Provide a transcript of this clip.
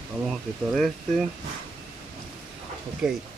Vamos a quitar este. Ok.